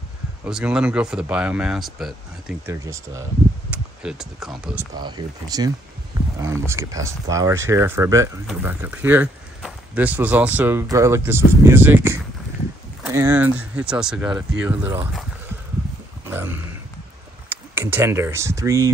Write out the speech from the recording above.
I was gonna let them go for the biomass, but I think they're just headed to the compost pile here pretty soon. We'll skip past the flowers here for a bit. We'll go back up here. This was also garlic. This was Muzic. And it's also got a few little contenders. Three